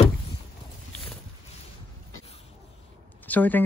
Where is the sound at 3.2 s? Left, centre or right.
Centre.